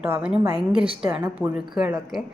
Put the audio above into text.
അവനും ഭയങ്കര ഇഷ്ടമാണ് പുഴുക്കുകളൊക്കെ.